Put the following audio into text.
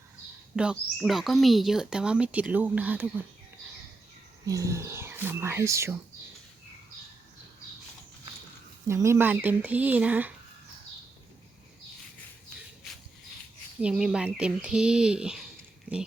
ดอกก็มีเยอะแต่ว่าไม่ติดลูกนะคะทุกคน นี่นำมาให้ชม ยังไม่บานเต็มที่นะคะ ยังไม่บานเต็มที่ นี่